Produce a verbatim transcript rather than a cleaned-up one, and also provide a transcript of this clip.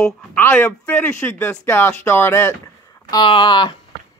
I am finishing this, gosh darn it. Uh...